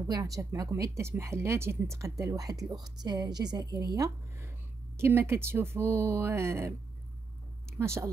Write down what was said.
غنشارك معكم عده محلات. جيت نتقدى لواحد الأخت جزائرية كما كتشوفوا، ما شاء.